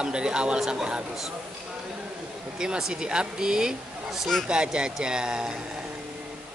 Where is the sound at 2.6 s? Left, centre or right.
Centre.